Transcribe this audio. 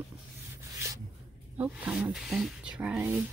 Oh, that one's bent. Try.